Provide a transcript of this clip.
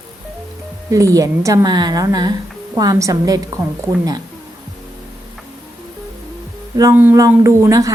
เหรียญจะมาแล้วนะ ความสำเร็จของคุณเนี่ย ลองดูนะคะ